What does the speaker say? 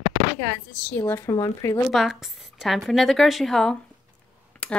Hey guys, it's Sheila from One Pretty Little Box. Time for another grocery haul.